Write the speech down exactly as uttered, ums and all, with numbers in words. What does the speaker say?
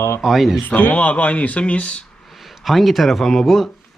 Aynı. Tamam abi, aynıysa mis. Hangi taraf ama bu?